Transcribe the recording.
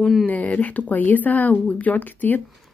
ريحته كويسة وبيقعد كتير.